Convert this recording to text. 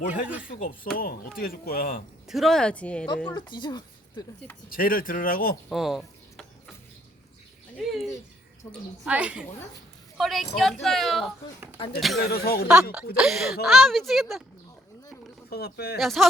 뭘 해줄 수가 없어. 어떻게 해줄 거야? 들어야지 얘를. 거꾸로 뒤집어. 쟤를 들으라고? 어. 아니 근데 저기 못 풀어요 저거는? 허리에 끼었어요. 야, 네가 일어서. 그리고 그대로 일어서. 아, 미치겠다. 서서 빼. 야, 서.